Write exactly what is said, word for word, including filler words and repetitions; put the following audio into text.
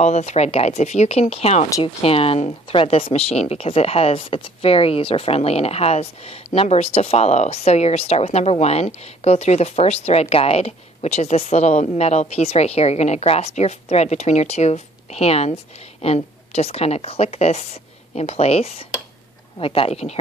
All the thread guides. If you can count, you can thread this machine because it has, it's very user-friendly and it has numbers to follow. So you're gonna start with number one, go through the first thread guide, which is this little metal piece right here. You're gonna grasp your thread between your two hands and just kinda click this in place like that. You can hear